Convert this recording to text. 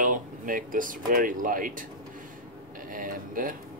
Make this very light, and